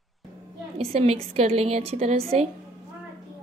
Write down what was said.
इसे मिक्स कर लेंगे अच्छी तरह से।